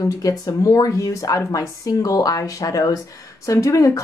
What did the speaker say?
Going to get some more use out of my single eyeshadows. So I'm doing a